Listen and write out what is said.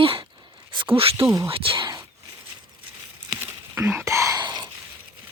Скуштувати.